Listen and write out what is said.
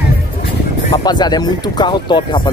Rapaziada, é muito carro top, rapaziada.